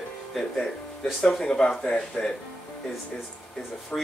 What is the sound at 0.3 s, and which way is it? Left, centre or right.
Speech, centre.